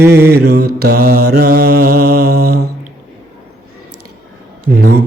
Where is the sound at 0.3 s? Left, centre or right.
Right.